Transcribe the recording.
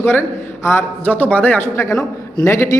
করেন, আর যত বাধাই আসুক না কেন নেগেটিভ।